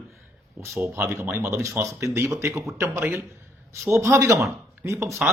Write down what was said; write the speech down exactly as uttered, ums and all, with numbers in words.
സ്വാഭാവികമായി മതവിശ്വാസത്തെയും ദൈവത്തെയൊക്കെ കുറ്റം പറയൽ സ്വാഭാവികമാണ്. ഇനിയിപ്പം.